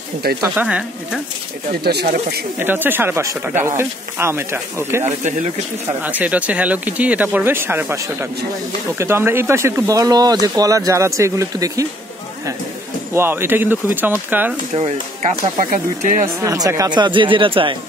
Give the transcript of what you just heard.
পাতা, হ্যাঁ, এটা 550। এটা হচ্ছে 550 টাকা। ওকে, আম এটা। ওকে, আর এটা হ্যালো কিটি। আচ্ছা, এটা হচ্ছে হ্যালো কিটি, এটা পড়বে 550 টাকা। ওকে, তো আমরা এই পাশে একটু বড় যে কলার জার আছে এগুলো একটু দেখি। হ্যাঁ, ওয়াও, এটা কিন্তু খুবই চমৎকার। এটা ওই কাঁচা পাকা দুইটাই আছে। আচ্ছা, কাঁচা যে যেটা চায়।